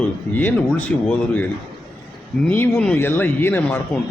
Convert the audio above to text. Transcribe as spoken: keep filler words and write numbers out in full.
ಏನು ಉಳಿಸಿ ಹೋದರು ಹೇಳಿ? ನೀವು ಎಲ್ಲ ಏನೇ ಮಾಡ್ಕೊಂಡ್ರು.